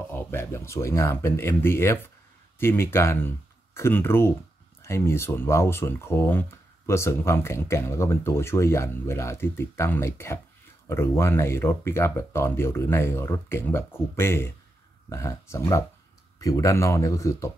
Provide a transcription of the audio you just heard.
ออกแบบอย่างสวยงามเป็น MDF ที่มีการขึ้นรูปให้มีส่วนเว้าส่วนโค้ง เพื่อเสริมความแข็งแกร่งแล้วก็เป็นตัวช่วยยันเวลาที่ติดตั้งในแคปหรือว่าในรถปิกอัพแบบตอนเดียวหรือในรถเก๋งแบบคูเป้ นะฮะสำหรับผิวด้านนอกเนี่ยก็คือตก